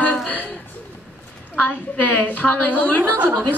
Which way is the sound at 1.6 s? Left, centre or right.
Left.